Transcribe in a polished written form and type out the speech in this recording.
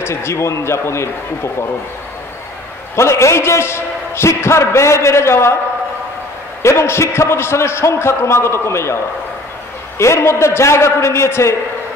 জীবনযাপনের উপকরণ। ফলে এই যে শিক্ষার ব্যয় বেড়ে যাওয়া এবং শিক্ষা প্রতিষ্ঠানের সংখ্যা ক্রমাগত কমে যাওয়া, এর মধ্যে জায়গা করে নিয়েছে।